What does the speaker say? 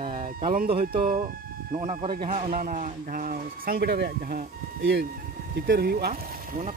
ᱠᱟᱞᱚᱢ ᱫᱚ ᱦᱚᱭᱛᱳ ᱱᱚᱜᱼᱚ ᱱᱟ ᱠᱚᱨᱮ ᱜᱮ ᱦᱟᱸᱜ ᱚᱱᱟ ᱡᱟᱦᱟᱸ ᱥᱟᱥᱟᱝ ᱵᱮᱰᱟ ᱨᱮᱭᱟᱜ ᱡᱟᱦᱟᱸ ᱤᱭᱟᱹ ᱪᱤᱛᱟᱹᱨ ᱦᱩᱭᱩᱜᱼᱟ, ᱱᱚᱜᱼᱚ ᱱᱟ᱾